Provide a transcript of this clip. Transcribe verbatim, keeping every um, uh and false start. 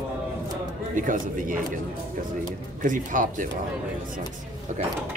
Because of the Yagan. Because he, because he popped it. Wow, man, that sucks. Okay.